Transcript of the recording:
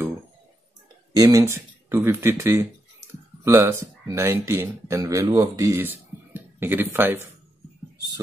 A means 253 plus 19 and value of d is negative 5. So